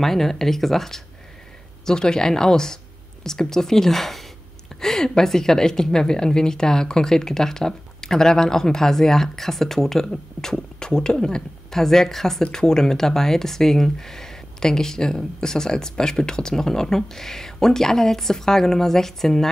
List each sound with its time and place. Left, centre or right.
0.0 s a woman's voice: centre